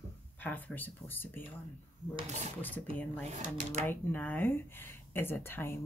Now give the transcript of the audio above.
path we're supposed to be on, where we're supposed to be in life. And right now is a time.